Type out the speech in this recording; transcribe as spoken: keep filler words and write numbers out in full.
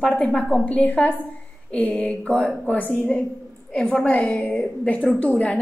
Partes más complejas, eh, co- co- así de- en forma de, de estructura, ¿no?